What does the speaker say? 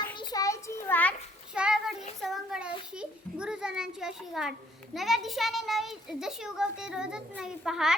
आम्ही शाळेची वाट, शाळा घडवी सवंगड अशी, गुरुजनांची अशी गाठ. नव्या दिशाने नवी जशी उगवते रोजच नवी पहाट.